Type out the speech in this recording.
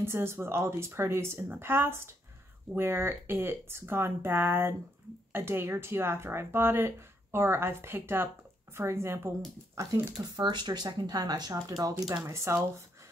With Aldi's produce in the past where it's gone bad a day or two after I've bought it, or I've picked up, for example, I think the first or second time I shopped at Aldi by myself,